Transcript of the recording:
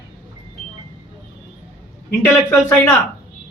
Intellectuals అయినా.